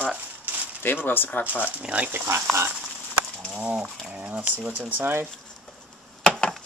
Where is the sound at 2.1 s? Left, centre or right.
Right.